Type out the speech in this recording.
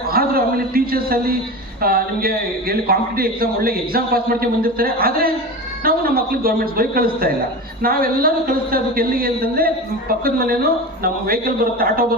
ಆದ್ರೂ ಆಮೇಲೆ ಟೀಚರ್ಸ್ ಅಲ್ಲಿ ನಿಮಗೆ ಎಲ್ಲಿ ಕಾಂಪಿಟೇಟಿವ್ ಎಕ್ಸಾಮ್, ಒಳ್ಳೆ ಎಕ್ಸಾಮ್ ಪಾಸ್ ಮಾಡ್ಕೊಂಡು ಬಂದಿರ್ತಾರೆ. ಆದ್ರೆ ನಾವು ನಮ್ಮ ಮಕ್ಳಿಗೆ ಗೌರ್ಮೆಂಟ್ ಸ್ಕೂಲಿಗೆ ಕಳಿಸ್ತಾ ಇಲ್ಲ. ನಾವೆಲ್ಲರೂ ಕಳಿಸ್ತಾ ಇರ್ಬೇಕು. ಎಲ್ಲಿಗೆ ಅಂತಂದ್ರೆ, ಪಕ್ಕದ ಮನೇನು ನಮ್ಮ ವೆಹಿಕಲ್ ಬರುತ್ತೆ, ಆಟೋ.